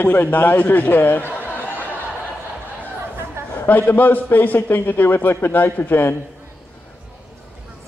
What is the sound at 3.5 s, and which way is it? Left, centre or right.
A man's voice, left.